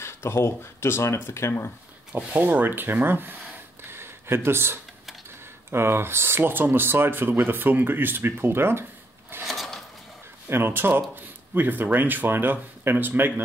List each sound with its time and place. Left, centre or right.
0.0 s speech: left
2.1 s speech: right
3.9 s a sound: right
5.7 s speech: right
9.4 s a sound: centre
10.5 s speech: right